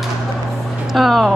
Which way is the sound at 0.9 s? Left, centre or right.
Centre.